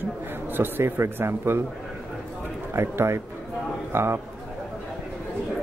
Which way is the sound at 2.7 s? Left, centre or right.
Right.